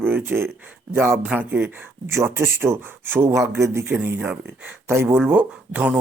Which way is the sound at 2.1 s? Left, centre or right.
Right.